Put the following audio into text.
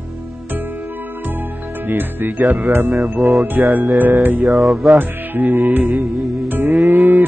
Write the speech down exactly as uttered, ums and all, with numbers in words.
نیست دیگر رمه و گله یا وحشی.